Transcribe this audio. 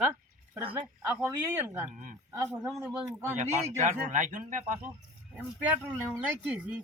હા ભરતભાઈ, આખો વી ગયો ને કાન, આખો જમણી બાજુ કાન વી ગયો છે. પેટ્રોલ નાખ્યું ને મેં પાછું. એમ પેટ્રોલ ને હું નાખી છે.